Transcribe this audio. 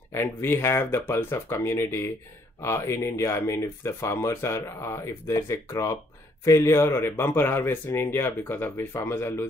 And we have the pulse of community in India. I mean, if the farmers are, if there's a crop failure or a bumper harvest in India because of which farmers are losing